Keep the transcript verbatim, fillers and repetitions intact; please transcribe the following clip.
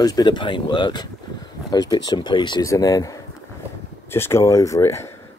Those bit of paintwork, those bits and pieces, and then just go over it.